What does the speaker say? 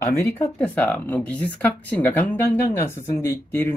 アメリカってさ、もう技術革新がガンガンガンガン進んでいっている。